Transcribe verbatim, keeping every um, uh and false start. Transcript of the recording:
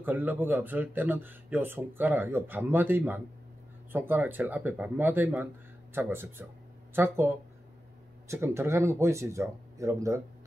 글러브가 없을 때는 요 손가락, 요 반마디만, 손가락 제일 앞에 반마디만 잡으십시오. 잡고 지금 들어가는 거 보이시죠? 여러분들.